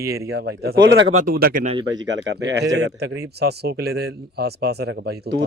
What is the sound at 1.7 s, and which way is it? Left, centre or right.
Speech, centre.